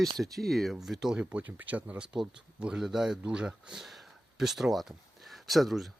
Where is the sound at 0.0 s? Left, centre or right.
Centre.